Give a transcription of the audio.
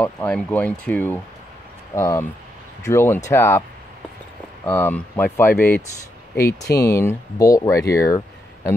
I'm going to drill and tap my 5/8 18 bolt right here, and